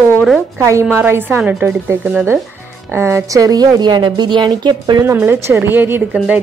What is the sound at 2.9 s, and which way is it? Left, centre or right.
A woman's voice, right.